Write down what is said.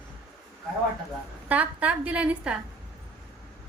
काय वाटत? ताप ताप दिला नुसता.